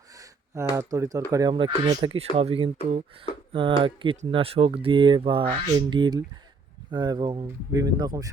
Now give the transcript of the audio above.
তরি তরকারি আমরা কিনে থাকি সবই কিন্তু কীটনাশক দিয়ে বা এন্ডিল এবং বিভিন্ন রকম।